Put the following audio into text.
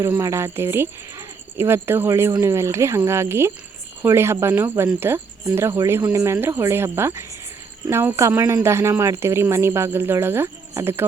ಶುರು ಮಾಡಾತೇವ್ರಿ. ಇವತ್ತು ಹೋಳಿ ಹುಣ್ಣಿಮೆ ಅಲ್ರಿ, ಹಾಗಾಗಿ ಹೋಳಿ ಹಬ್ಬನೂ ಬಂತು. ಅಂದ್ರೆ ಹೋಳಿ ಹುಣ್ಣಿಮೆ ಅಂದ್ರೆ ಹೋಳಿ ಹಬ್ಬ. ನಾವು ಕಾಮಣ್ಣನ ದಹನ ಮಾಡ್ತೀವಿ ರೀ ಮನೆ ಬಾಗಿಲ್ದೊಳಗೆ. ಅದಕ್ಕೆ.